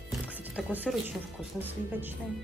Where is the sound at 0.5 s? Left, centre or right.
Centre.